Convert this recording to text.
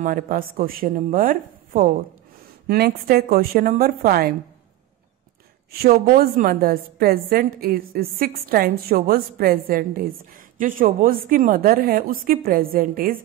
हमारे पास question number 4। Next है question number 5। Shobo's mother's present age is 6 times Shobo's present age. जो शोबोज की mother है उसकी प्रेजेंट एज।